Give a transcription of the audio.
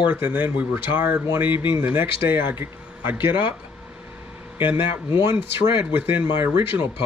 And then we retired one evening. The next day I get up, and that one thread within my original